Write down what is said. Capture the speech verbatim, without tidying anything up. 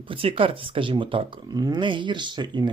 По цій карті, скажімо так, не гірше і не